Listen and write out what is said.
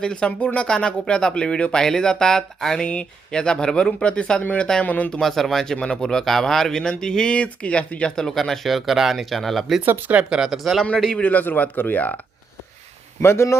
संपूर्ण कानाकोपऱ्यात आपले व्हिडिओ पाहिले जातात आणि याचा भरभरून प्रतिसाद मिळत आहे, म्हणून तुम्हा सर्वांचे मनपूर्वक आभार. विनंती हीच की जास्तीत जास्त लोकांना शेअर करा आणि चॅनलला प्लीज सबस्क्राईब करा. तर चला मंडळी, व्हिडिओला सुरुवात करूया. बंधूंनो.